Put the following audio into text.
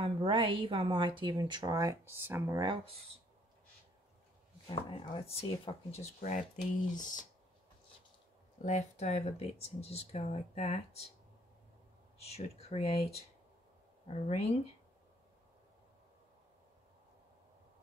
I'm brave, I might even try it somewhere else. But let's see if I can just grab these leftover bits and just go like that. Should create a ring.